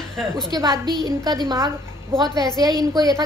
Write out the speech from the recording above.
उसके बाद भी इनका दिमाग बहुत वैसे है, इनको ये था।